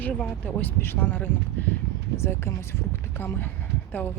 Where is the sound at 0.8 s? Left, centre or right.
Left.